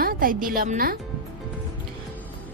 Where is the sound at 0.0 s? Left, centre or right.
Right.